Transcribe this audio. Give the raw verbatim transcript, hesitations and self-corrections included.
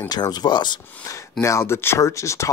In terms of us. Now, the church is taught.